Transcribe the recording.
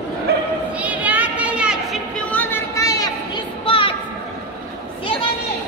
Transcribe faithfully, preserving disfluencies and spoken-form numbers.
Девятая, чемпион эр ка эф, не спать! Все на месте!